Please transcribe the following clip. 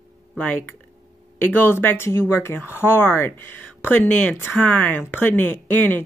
Like, it goes back to you working hard, putting in time, putting in energy.